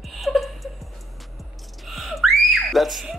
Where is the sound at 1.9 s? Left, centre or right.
Centre.